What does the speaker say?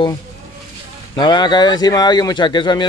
No van a caer encima de alguien, muchachos, que eso a mí.